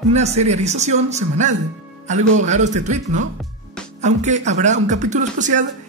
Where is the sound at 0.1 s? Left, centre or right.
Centre.